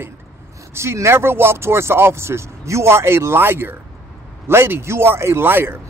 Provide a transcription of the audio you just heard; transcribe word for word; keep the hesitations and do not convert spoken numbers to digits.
She never walked towards the officers. You are a liar. Lady, you are a liar.